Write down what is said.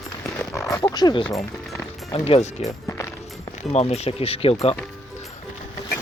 Pokrzywy są. Angielskie. Tu mamy jeszcze jakieś szkiełka.